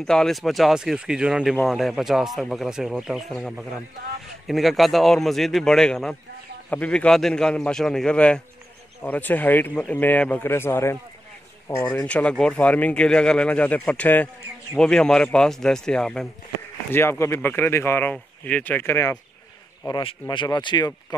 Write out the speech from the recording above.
45-50 की उसकी जो ना डिमांड है, 50 तक बकरा सेल होता है उस तरह का बकरा। इनका कद और मज़ीद भी बढ़ेगा ना, अभी भी कद इनका माशाअल्लाह निकल रहा है और अच्छे हाइट में है बकरे सारे। और इंशाल्लाह गोट फार्मिंग के लिए अगर लेना चाहते हैं पट्ठे, वो भी हमारे पास दस्तयाब हैं। ये आपको अभी बकरे दिखा रहा हूँ, ये चेक करें आप। और माशाल्लाह अच्छी और।